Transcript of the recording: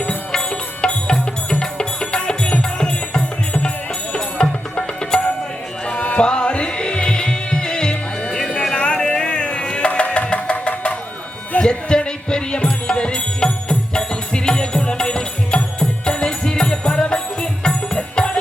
பாரு. இந்த நாடே. எத்தனை பெரிய மனிதருக்கு எத்தனை சிறிய குணம் இருக்கு, எத்தனை சிறிய பறவைக்கு எத்தனை.